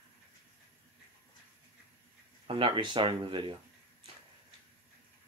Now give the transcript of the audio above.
I'm not restarting the video.